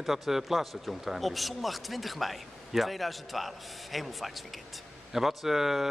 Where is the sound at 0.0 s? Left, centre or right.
Centre.